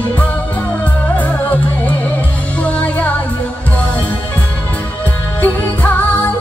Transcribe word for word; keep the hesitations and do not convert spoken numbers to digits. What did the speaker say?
无变，我也永远期待。